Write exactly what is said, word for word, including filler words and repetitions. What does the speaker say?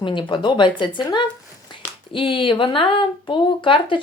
Мені подобається ціна. І вона по карточці.